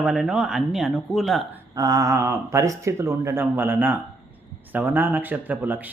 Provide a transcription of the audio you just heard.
వలనో అన్ని అనుకూల పరిస్థితులు ఉండడం వలన శ్రవణ నక్షత్రపు.